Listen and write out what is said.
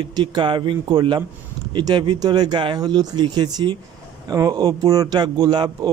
একটি কার্ভিং করলাম। এটার ভিতরে গায়ে হলুদ লিখেছি ও পুরোটা গোলাপ ও।